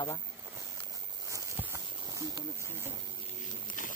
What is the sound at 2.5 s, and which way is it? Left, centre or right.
Speech, right.